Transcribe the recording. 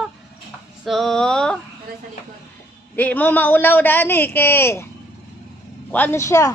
So, di mo maulaw dani kay kuan siya.